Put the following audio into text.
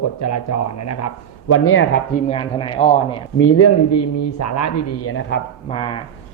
กฎจราจรนะครับ วันนี้ครับทีมงานทนายอ้อเนี่ยมีเรื่องดีๆ มีสาระดีๆนะครับ มา